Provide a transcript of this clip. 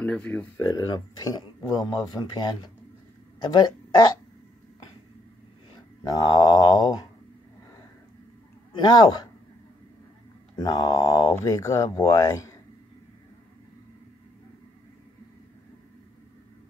Wonder if you fit in a little muffin pan. But, no. No. No, be good boy.